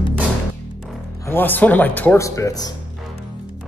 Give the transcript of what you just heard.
I lost one of my Torx bits.